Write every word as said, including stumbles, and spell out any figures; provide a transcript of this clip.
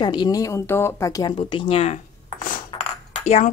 Dan ini untuk bagian putihnya. Yang